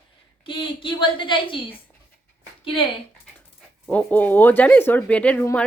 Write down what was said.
কি কি বলতে চাইছিস কি রে? ও ও ও জানিস ওর বেডের রুমাল।